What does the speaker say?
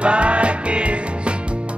Vikings.